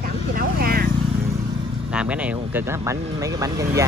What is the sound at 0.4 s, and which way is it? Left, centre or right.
Vehicle, right.